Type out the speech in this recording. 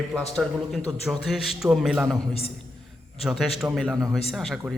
প্লাস্টারগুলো কিন্তু যথেষ্ট মেলানো হয়েছে, যথেষ্ট মেলানো হয়েছে। আশা করি।